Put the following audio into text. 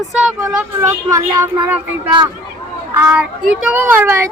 বলক বলক মারলে আপনারা পাইবা, আর ইউটিউবও মারবা।